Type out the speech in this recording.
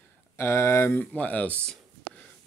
What else?